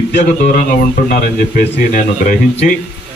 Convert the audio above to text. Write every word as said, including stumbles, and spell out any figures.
విద్యకు దూరంగా ఉంటున్నారని చెప్పేసి నేను గ్రహించి.